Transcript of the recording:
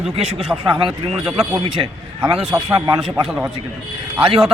দুঃখে সুখে সবসময় আমাকে তৃণমূলের যতটা কর্মী আছে, আমাকে সবসময় মানুষের পাশে হচ্ছে। কিন্তু আজই হয়তো।